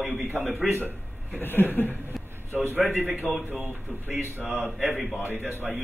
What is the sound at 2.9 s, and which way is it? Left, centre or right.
Speech, right.